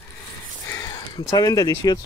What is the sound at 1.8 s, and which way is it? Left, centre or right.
Speech, left.